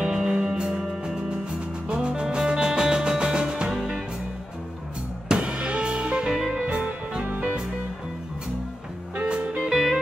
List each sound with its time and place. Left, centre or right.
0.0 s music: centre
5.3 s music: centre
9.7 s music: centre